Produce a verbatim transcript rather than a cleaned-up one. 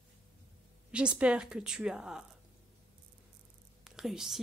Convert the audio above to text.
J'espère que tu as réussi.